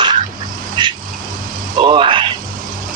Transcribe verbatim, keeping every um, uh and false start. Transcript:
โอ้ย